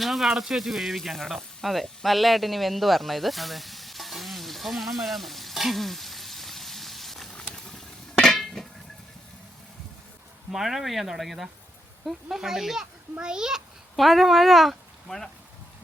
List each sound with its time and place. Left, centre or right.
0.0 s speech: centre
7.5 s a sound: centre
10.5 s a child's voice: centre
13.9 s speech: centre